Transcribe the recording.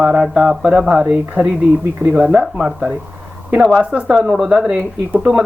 ಮಾರಾಟ, ಪರಭಾರೆ, ಖರೀದಿ, ಬಿಕ್ರಿಗಳನ್ನು ಮಾಡ್ತಾರೆ. ಇನ್ನು ವಾಸಸ್ಥಳ ನೋಡೋದಾದ್ರೆ ಈ ಕುಟುಂಬದ.